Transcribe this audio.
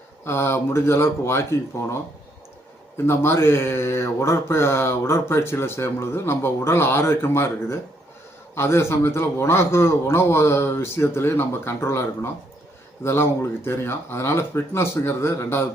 முடிஞ்ச அளவுக்கு வாக்கிங் போகணும். இந்த மாதிரி உடற்பயிற்சியில் செய்யும் பொழுது நம்ம உடல் ஆரோக்கியமாக இருக்குது. அதே சமயத்தில் உணவு விஷயத்துலேயும் நம்ம கண்ட்ரோலாக இருக்கணும். இதெல்லாம் உங்களுக்கு தெரியும். அதனால் ஃபிட்னஸ்ங்கிறது ரெண்டாவது.